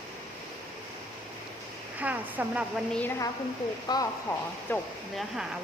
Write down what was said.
ค่ะสำหรับวันนี้นะคะ คุณครูก็ขอจบเนื้อหา